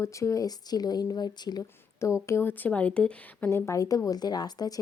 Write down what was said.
হচ্ছে এসছিলো, ইনভাইট ছিল। তো ওকেও হচ্ছে বাড়িতে, মানে বাড়িতে বলতে রাস্তায়।